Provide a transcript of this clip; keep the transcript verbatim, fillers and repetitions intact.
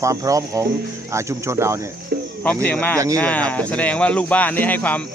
ความพร้อมของอาชุมชนเราเนี่ย พร้อมเพรียงมาก อย่างนี้เลยครับ อ่าแสดงว่าลูกบ้านนี่ให้ความ